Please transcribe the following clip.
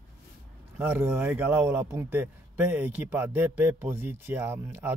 Ar egala-o la puncte pe echipa de pe poziția a